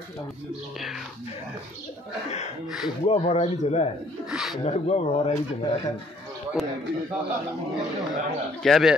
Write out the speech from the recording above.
Gua bora ni chele. Gua bora ni chele. Kya be?